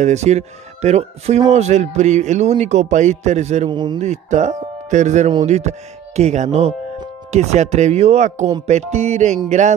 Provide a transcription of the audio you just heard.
Decir, pero fuimos el único país tercermundista que ganó, que se atrevió a competir en grandes.